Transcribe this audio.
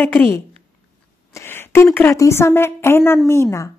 Νεκρή. Την κρατήσαμε έναν μήνα.